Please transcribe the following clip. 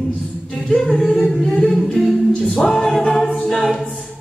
Just one of those nights.